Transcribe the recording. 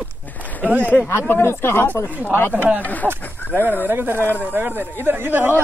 हाथ पकड़ इसका, हाथ पकड़, हाथ रगड़ दे, रगड़ दे, रगड़ दे, रगड़ दे, इधर इधर।